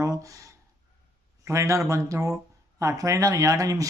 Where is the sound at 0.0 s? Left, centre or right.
Right.